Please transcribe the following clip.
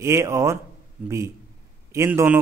ए और बी, इन दोनों।